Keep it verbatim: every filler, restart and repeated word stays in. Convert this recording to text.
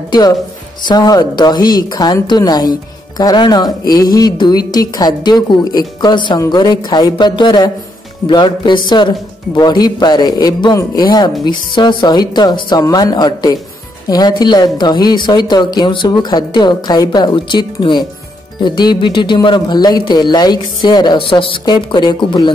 ଖାଦ୍ୟ ସହ ଦହି ଖାଆନ୍ତୁ ନାହିଁ, କାରଣ ଏହି ଦୁଇଟି ଖାଦ୍ୟକୁ ଏକ ସଙ୍ଗରେ ଖାଇବା ଦ୍ୱାରା ବ୍ଲଡ ପ୍ରେସର ବଢ଼ିପାରେ ଏବଂ ଏହା ବିଷ ସହିତ ସମାନ ଅଟେ। ଏହା ଥିଲା ଦହି ସହିତ କେଉଁ ସବୁ ଖାଦ୍ୟ ଖାଇବା ଉଚିତ ନୁହେଁ। ଯଦି ଏହି ଭିଡ଼ିଓଟି ମୋର ଭଲ ଲାଗିଥାଏ, ଲାଇକ୍, ସେୟାର ଆଉ ସବସ୍କ୍ରାଇବ୍ କରିବାକୁ ଭୁଲନ୍ତୁ।